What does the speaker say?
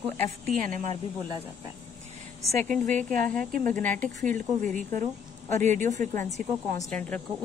को FT-NMR भी बोला जाता है। सेकंड वे क्या है कि मैग्नेटिक फील्ड को वेरी करो और रेडियो फ्रिक्वेंसी को कांस्टेंट रखो।